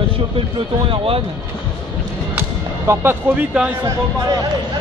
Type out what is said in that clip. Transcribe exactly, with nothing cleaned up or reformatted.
Choper le peloton, Erwan. Part pas trop vite, hein, ils sont pas par là.